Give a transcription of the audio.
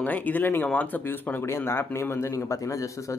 இதில் நீங்கள் WhatsApp use பண்ணக்கூடிய அந்த ஆப் நேம் வந்து நீங்கள் பார்த்தீங்கன்னா ஜஸ்ட் சர்ச்.